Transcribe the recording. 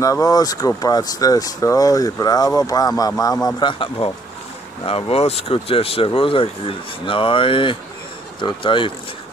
Na wózku, patrz, też stoi, brawo, mama, mama, brawo. Na wózku, cieszy wózek, no i tutaj.